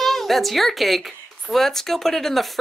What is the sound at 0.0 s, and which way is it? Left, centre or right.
A woman's voice, centre.